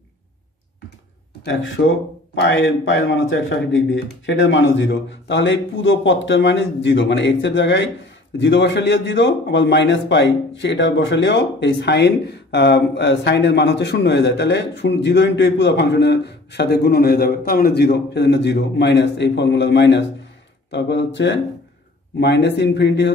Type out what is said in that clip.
100 পায়ের মান হচ্ছে 180 ডিগ্রি, সেটার মানও জিরো। তাহলে এই পুরো পদটার মানে জিরো, মানে এক্সের জায়গায় জিরো বসালেও জিরো, আবার মাইনাস পাই সেটা বসালেও এই সাইনের মান হচ্ছে শূন্য হয়ে যায়। তাহলে জিরো ইন্টু এই পুরো ফাংশনের সাথে গুণন হয়ে যাবে, তার মানে জিরো, সেজন্য জিরো মাইনাস এই ফর্মুলার মাইনাস, তারপর হচ্ছে মাইনাস ইনফিনিটি।